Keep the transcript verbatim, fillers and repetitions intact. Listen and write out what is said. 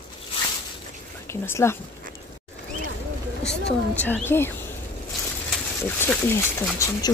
पर्खिनुहोस् ल, यस्तो हुन्छ कि यो चाहिँ यस्तो हुन्छ।